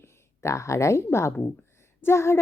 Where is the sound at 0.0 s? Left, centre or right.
Left.